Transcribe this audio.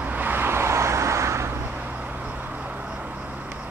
(no speech)